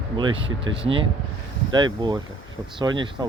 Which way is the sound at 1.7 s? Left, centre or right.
Centre.